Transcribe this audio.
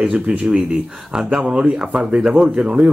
Paesi più civili, andavano lì a fare dei lavori che non erano.